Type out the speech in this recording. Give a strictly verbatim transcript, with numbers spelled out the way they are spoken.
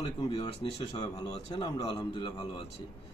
আলাইকুম ভিউয়ার্স, নিশ্চয়ই সবাই ভালো আছেন। আমরা আলহামদুলিল্লাহ ভালো আছি।